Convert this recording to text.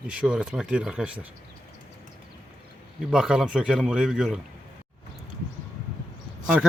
İşi öğretmek değil arkadaşlar. Bir bakalım, sökelim orayı, bir görelim.